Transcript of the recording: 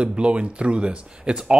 Blowing through this. It's all.